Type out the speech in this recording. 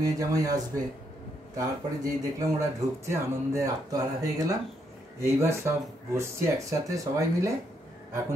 মেয়ে জামাই আসবে। তারপরে যেই দেখলাম ওরা ঢুকছে, আনন্দে আত্মহারা হয়ে গেলাম। এইবার সব বসছি একসাথে সবাই মিলে। এখন।